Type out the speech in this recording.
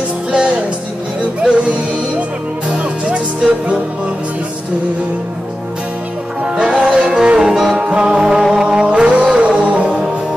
This plastic little place is just a step amongst the stairs. And I am overcome.